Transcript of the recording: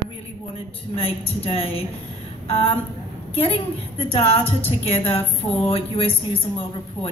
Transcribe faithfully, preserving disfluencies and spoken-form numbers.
Really wanted to make today. Um, getting the data together for U S News and World Report.